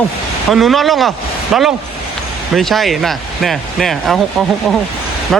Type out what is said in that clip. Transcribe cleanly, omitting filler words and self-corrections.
เอา หนูนอนลง เอา นอนลง ไม่ใช่นะ แน่ แน่ เอา เอา เอา นอน